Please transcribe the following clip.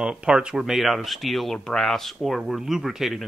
Parts were made out of steel or brass or were lubricated.